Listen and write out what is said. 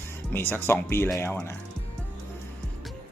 มีสัก 2 ปีแล้วนะ